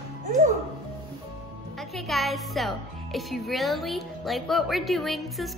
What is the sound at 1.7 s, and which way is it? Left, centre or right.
Speech, centre.